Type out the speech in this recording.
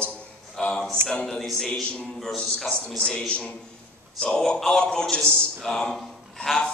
Standardization versus customization. So our approaches have